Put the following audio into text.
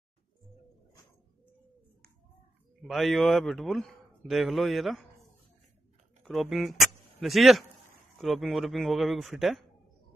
भाई यो है पिटबुल, देख लो ये रहा। Cropping scissor, cropping वोपिंग हो गया, बिल्कुल फिट है।